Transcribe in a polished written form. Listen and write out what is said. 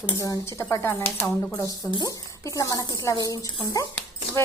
చూడండి, చిటపట అనే సౌండ్ కూడా వస్తుంది. ఇట్లా మనకి ఇట్లా వేయించుకుంటే.